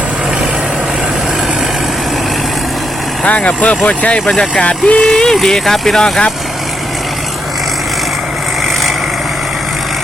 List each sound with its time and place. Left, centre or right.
3.2 s speech: left